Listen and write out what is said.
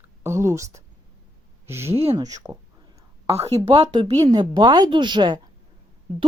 Глузд. Жіночко, а хіба тобі не байдуже?